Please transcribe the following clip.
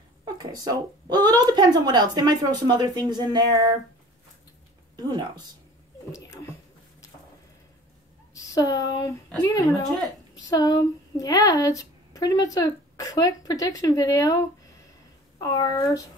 Okay, so, well, it all depends on what else. They might throw some other things in there. Who knows? Yeah. So, you never That's pretty much know. it. So, yeah, it's pretty much a quick prediction video. Our